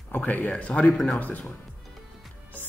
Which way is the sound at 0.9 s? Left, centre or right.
Centre.